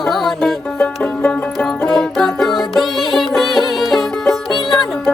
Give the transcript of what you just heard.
মিলন হবে কতদিনে, মিলন।